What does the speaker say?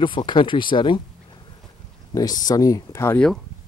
Beautiful country setting. Nice sunny patio.